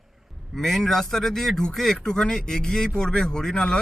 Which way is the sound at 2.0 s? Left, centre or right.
Centre.